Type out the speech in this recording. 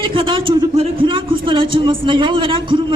Kadar çocuklara Kur'an kursları açılmasına yol veren kurumlar.